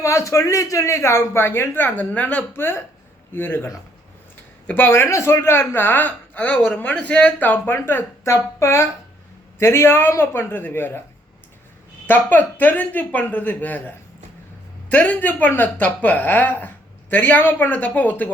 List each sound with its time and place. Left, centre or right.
0.0 s speech: left
2.5 s speech: left
5.0 s speech: left
12.0 s speech: left